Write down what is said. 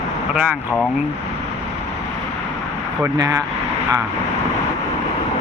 ร่างของ คนนะฮะ